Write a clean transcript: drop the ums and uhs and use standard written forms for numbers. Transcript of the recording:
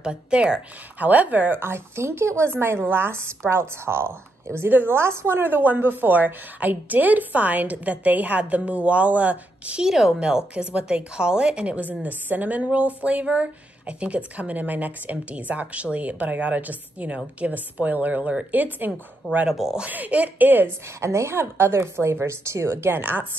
But there. However, I think it was my last Sprouts haul. It was either the last one or the one before. I did find that they had the Mooala Keto Milk is what they call it, and it was in the cinnamon roll flavor. I think it's coming in my next empties actually, but I gotta just, you know, give a spoiler alert. It's incredible. It is. And they have other flavors too. Again, at